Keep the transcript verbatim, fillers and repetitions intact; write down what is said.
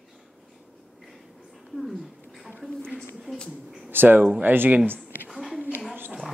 Hmm, I couldn't reach the kitchen. So as you can